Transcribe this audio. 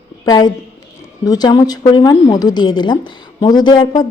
প্রায় 2 চামচ পরিমাণ মধু দিয়ে দিলাম। মধু দেওয়ার পর